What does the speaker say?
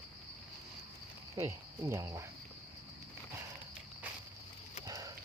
เฮ้ยอิหยังวะ